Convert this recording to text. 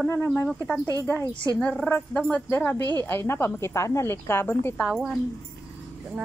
Na may makita ti igay. Sinerek da met di rabii. Ay na, pamakita na, likaben ti tawan. Nga.